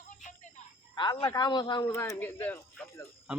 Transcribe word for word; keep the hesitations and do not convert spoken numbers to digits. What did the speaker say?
আল্লাহ কাম আছে, আমি।